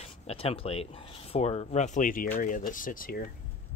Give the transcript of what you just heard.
A template for roughly the area that sits here.